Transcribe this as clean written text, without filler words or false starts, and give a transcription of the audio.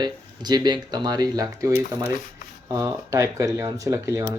જે બેંક તમારી લાગતી હોય એ તમારે ટાઈપ કરી લેવાનું છે, લખી લેવાનું.